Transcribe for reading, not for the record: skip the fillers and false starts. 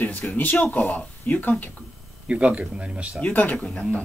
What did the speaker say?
てるんですけど、西岡は有観客？有観客になりました。有観客になった。